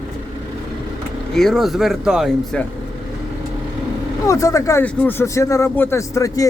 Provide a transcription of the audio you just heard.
І розвертаємося. Ну, це така, я ж кажу, що ще наработати стратегію.